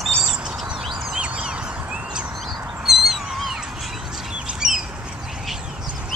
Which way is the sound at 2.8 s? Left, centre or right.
Centre.